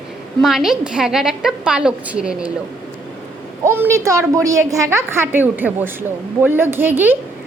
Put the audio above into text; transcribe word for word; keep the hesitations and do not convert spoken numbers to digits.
মানিক ঘ্যাগার একটা পালক ছিঁড়ে নিল। অমনি তরবরিয়ে ঘ্যাগা খাটে উঠে বসলো। বলল, ঘেগি।